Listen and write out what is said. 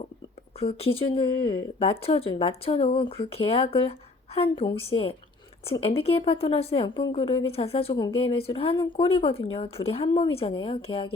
그 기준을 맞춰놓은 그 계약을 한 동시에 지금 MBK 파트너스 영풍그룹이 자사주 공개 매수를 하는 꼴이거든요. 둘이 한 몸이잖아요. 계약이.